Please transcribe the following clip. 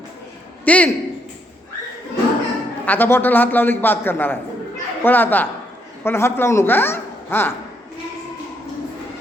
तीन. आता बॉटल हात लावली की बात करणार आहे. पण आता पण हात लावू नका. हां.